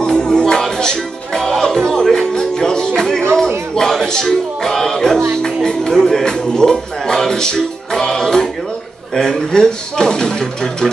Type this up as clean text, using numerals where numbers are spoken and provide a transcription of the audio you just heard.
The party had just begun. The guests included Wolfman, Dracula, and his son.